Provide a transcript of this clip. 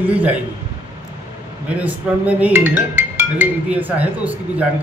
ली जाएगी। मेरे स्मरण में नहीं है, लेकिन यदि ऐसा है तो उसकी भी जानकारी।